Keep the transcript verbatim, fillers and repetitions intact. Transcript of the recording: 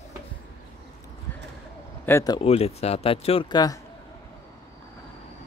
Это улица Ататюрка.